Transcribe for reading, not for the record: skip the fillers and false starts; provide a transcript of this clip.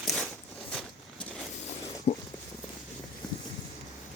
(no speech)